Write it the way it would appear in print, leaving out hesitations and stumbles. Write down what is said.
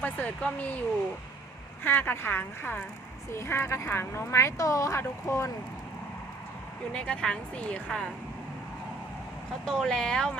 ประเสริฐก็มีอยู่ 5กระถางค่ะ4-5กระถางเนาะไม้โตค่ะทุกคน อยู่ในกระถาง4ค่ะ เขาโตแล้ว